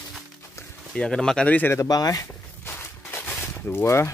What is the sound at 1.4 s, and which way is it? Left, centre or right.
Speech, left.